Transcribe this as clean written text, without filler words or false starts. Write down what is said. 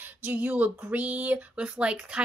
Do you agree with like kind